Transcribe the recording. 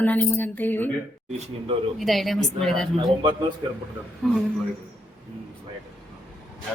ನಿಮಗಂತ ಹೇಳಿ. ಇದು ಐಡಿಯಾ ಮಸ್ತ್ ಮಾಡಿದಾರೆ ನೋಡ್ರಿ. 900 square foot. Slide.